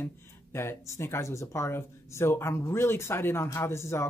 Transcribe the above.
That Snake Eyes was a part of. So I'm really excited on how this is all